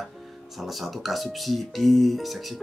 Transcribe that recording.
salah satu kasubsi di seksi.